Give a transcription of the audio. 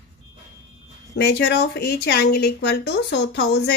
Measure of each angle equal to, so 1000.